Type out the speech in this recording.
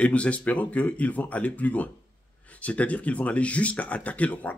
Et nous espérons qu'ils vont aller plus loin. C'est-à-dire qu'ils vont aller jusqu'à attaquer le Rwanda.